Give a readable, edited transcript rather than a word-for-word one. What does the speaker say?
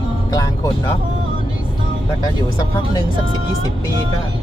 กลางคนเนาะ แล้วก็อยู่สักพักหนึ่งสัก10-20 ปีก็